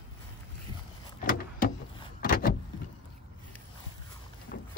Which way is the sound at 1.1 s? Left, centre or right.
Left.